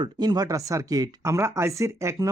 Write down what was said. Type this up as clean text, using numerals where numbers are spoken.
Inverter circuit. আমরা আইসির 1।